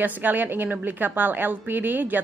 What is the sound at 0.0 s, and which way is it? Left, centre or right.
A woman's voice, right.